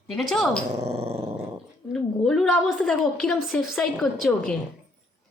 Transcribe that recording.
দেখেছো গোলুর অবস্থা? দেখো কিরম সেফ সাইড করছে ওকে।